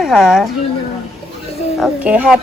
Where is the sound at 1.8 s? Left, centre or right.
Centre.